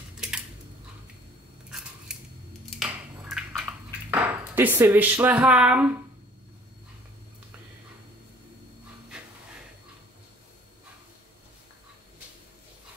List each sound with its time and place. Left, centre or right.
1.7 s scissors: centre
2.7 s ping: centre